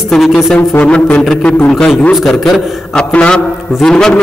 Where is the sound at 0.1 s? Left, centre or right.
Centre.